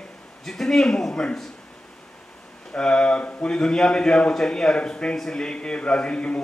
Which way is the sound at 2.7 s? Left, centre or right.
Centre.